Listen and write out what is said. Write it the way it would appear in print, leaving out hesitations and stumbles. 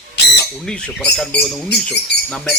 ഉള്ള ഉണ്ണീശോ, പിറക്കാൻ പോകുന്ന ഉണ്ണീശോ നമ്മെ.